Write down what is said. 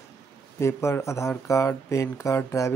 Paper, Aadhaar card, PAN card, driving.